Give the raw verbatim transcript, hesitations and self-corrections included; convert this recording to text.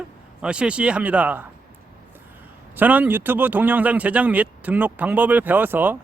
어, 실시합니다. 저는 유튜브 동영상 제작 및 등록 방법을 배워서.